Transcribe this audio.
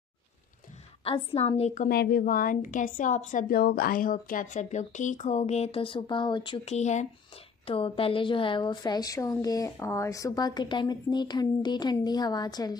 अस्सलाम वालेकुम एवरीवन, कैसे हो आप सब लोग? I hope कि आप सब लोग ठीक होंगे। तो सुबह हो चुकी है, तो पहले जो है वो फ्रेश होंगे और सुबह के टाइम इतनी ठंडी ठंडी हवा चल।